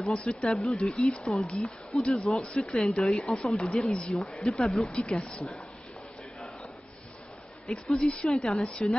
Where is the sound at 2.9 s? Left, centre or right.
Centre.